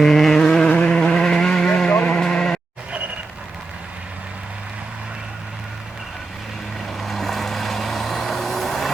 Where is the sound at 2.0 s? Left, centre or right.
Centre.